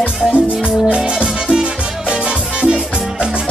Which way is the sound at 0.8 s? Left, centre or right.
Right.